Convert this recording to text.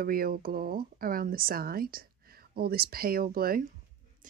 Real Glow around the side, all this pale blue.